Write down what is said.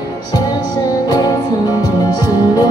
谢谢你曾经是我。